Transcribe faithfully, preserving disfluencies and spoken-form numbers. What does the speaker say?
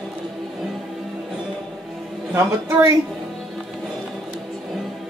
Number three.